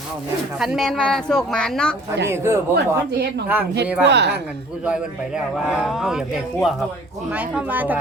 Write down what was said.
คันแมนว่าโชคหมานเนาะ อันนี้คือผมบอกทางพยาบาลทางกันผู้ซอยเพิ่นไปแล้วว่าเฮาอยากได้ครัวครับ หมายความว่าถ้า